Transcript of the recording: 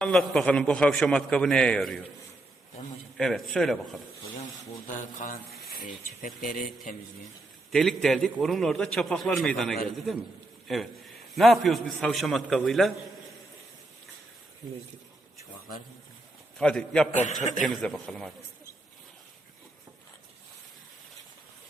Anlat bakalım bu havşa matkabı neye yarıyor? Ben mi hocam? Evet, söyle bakalım. Hocam burada kalan çepekleri temizliyor. Delik deldik, onun orada çapaklar meydana geldi değil mi? Evet. Ne yapıyoruz biz havşa matkabıyla? Çapakları temizliyor. Hadi yap bakalım, temizle bakalım hadi.